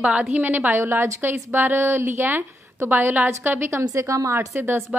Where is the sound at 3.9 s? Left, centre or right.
Right.